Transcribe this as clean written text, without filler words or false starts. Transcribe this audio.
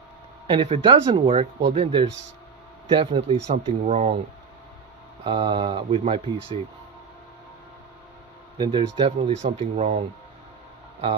And if it doesn't work, well, then there's definitely something wrong with my PC. Then there's definitely something wrong.